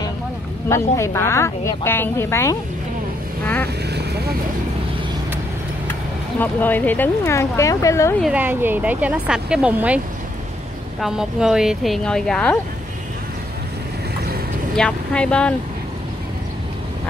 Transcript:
Mình thì bỏ, càng thì bán. Đó. Một người thì đứng kéo cái lưới ra gì để cho nó sạch cái bùn đi, còn một người thì ngồi gỡ dọc hai bên.